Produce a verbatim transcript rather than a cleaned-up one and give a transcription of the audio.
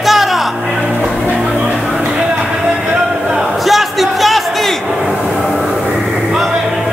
Κάρα! Πιάστη, πιάστη!